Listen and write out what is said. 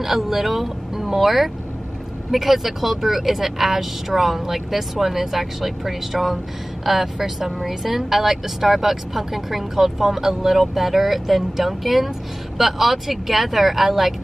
A little more because the cold brew isn't as strong. Like this one is actually pretty strong for some reason. I like the Starbucks pumpkin cream cold foam a little better than Dunkin's, but altogether I like